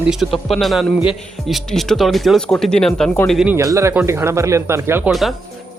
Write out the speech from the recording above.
ಒಂದಿಷ್ಟು ತಪ್ಪನ್ನು ನಾನು ನಿಮಗೆ ಇಷ್ಟೊತ್ತೊಳಗೆ ತಿಳಿಸ್ಕೊಟ್ಟಿದ್ದೀನಿ ಅಂತ ಅಂದ್ಕೊಂಡಿದ್ದೀನಿ. ಎಲ್ಲರ ಅಕೌಂಟಿಗೆ ಹಣ ಬರಲಿ ಅಂತ ನಾನು ಕೇಳ್ಕೊಳ್ತಾ.